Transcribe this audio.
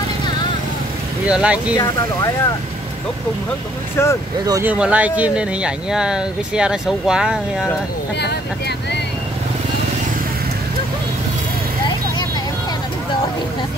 Bây giờ livestream. Ta gọi cũng cùng hơn cũng Sơn. Thế rồi nhưng mà livestream lên hình ảnh cái xe nó xấu quá. Đấy, còn em này em khen là được rồi.